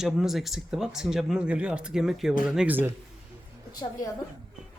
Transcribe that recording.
Sincapımız eksikti bak. Sincapımız geliyor artık, yemek yiyor burada, ne güzel. Uçabiliyor mu?